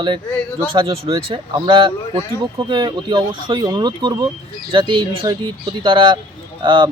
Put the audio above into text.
দলের যোগসাজশ রয়েছে। আমরা কর্তৃপক্ষকে অতি অবশ্যই অনুরোধ করব যাতে এই বিষয়টির প্রতি তারা